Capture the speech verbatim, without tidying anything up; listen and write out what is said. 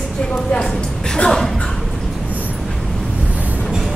Take off that.